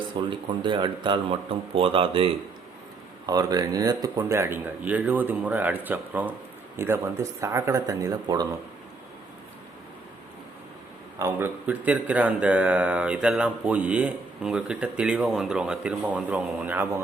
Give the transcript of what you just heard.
சொல்லிக்கொண்டே அடித்தால் மட்டும் போதாது, அவர்களை நினைத்து கொண்டே அடிங்க. 70 முறை அடித்த அப்புறம் இதை வந்து சாக்கடை தண்ணியில் போடணும். அவங்களுக்கு பிடித்திருக்கிற அந்த இதெல்லாம் போய் உங்ககிட்ட தெளிவாக வந்துடுவாங்க, திரும்ப வந்துடுவாங்க, உங்கள் ஞாபகம்.